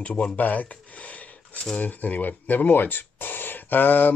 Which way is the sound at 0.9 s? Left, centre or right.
Left.